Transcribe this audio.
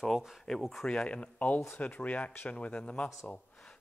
It will create an altered reaction within the muscle.